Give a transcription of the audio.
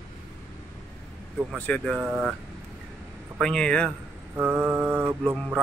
Tuh masih ada apanya ya, belum.